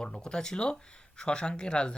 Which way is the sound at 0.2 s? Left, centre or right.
Left.